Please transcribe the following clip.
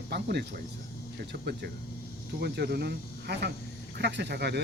빵꾸 낼 수가 있어요. 제일 첫 번째로. 두 번째로는 하상 크락션 자갈은.